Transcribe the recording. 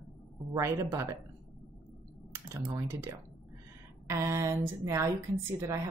right above it, which I'm going to do. And now you can see that I have